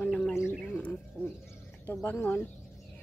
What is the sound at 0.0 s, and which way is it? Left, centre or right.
Bird, centre.